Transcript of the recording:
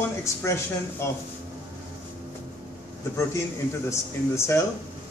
Expression of the protein in the cell.